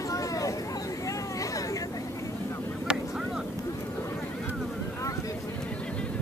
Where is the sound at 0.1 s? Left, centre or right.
Left.